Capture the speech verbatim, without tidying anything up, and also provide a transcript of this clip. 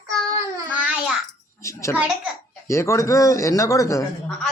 మాయ. చిన్న- కొడుకు. ఏ కొడుకు? ఎన్నో కొడుకు?